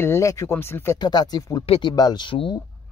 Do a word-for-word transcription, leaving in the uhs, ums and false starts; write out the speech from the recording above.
Lè ke kòm si l fè tantativ pou l pete bal sou ou.